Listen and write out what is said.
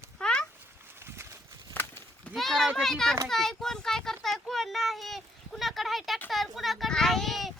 हा? जी करायचं ती तर आहे की. असतंय, कोण काय करतंय, कोण नाही, कुणाकडे आहे ट्रॅक्टर, कुणाकडे नाही.